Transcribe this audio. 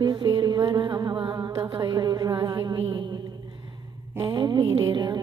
इग़फ़िर वरहम व अंत खैरुर राहिमीन। ऐ मेरे रब।